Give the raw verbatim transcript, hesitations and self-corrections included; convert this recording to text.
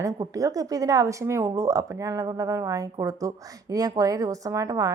കുട്ടികൾക്ക് ഇപ്പോൾ ഇതിന്റെ ആവശ്യമേ ഉള്ളൂ. അപ്പം ഞാൻ അതുകൊണ്ട് അത് വാങ്ങിക്കൊടുത്തു. ഇത് ഞാൻ കുറേ ദിവസമായിട്ട്.